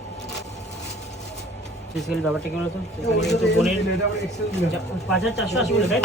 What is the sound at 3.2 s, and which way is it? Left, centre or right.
Speech, centre.